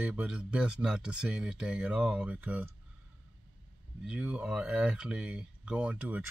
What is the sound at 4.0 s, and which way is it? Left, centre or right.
Speech, centre.